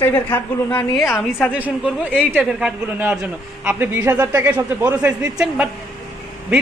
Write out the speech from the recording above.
টাইপের খাটগুলো না নিয়ে আমি সাজেশন করব এই টাইপের খাটগুলো নেওয়ার জন্য। আপনি 20,000 টাকায় সবচেয়ে বড় সাইজ নিচ্ছেন, বাট।